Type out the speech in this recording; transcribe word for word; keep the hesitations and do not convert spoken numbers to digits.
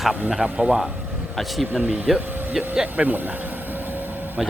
ทำนะครับ เพราะว่าอาชีพนั้นมีเยอะเยอะแยะไปหมดนะ